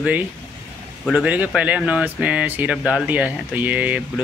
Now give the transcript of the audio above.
Blueberry के पहले हमने इसमें सिरप डाल दिया है। तो ये।